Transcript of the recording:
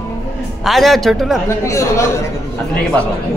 आ जाओ छोटू लोग। असली के पास।